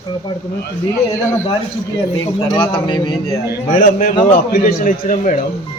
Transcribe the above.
కాపాడుకుని మీరే ఏదైనా దారి చూపించాలి. దీని తర్వాత మేము ఏం చేయాలి? మేడం, మేము అప్లికేషన్ ఇచ్చినాం మేడం.